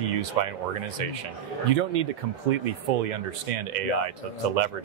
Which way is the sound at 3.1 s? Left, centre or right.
Right.